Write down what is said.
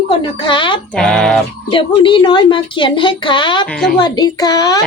ก่อนนะครับ จ้า ครับ เดี๋ยวพรุ่งนี้น้อยมาเขียนให้ครับ สวัสดีครับ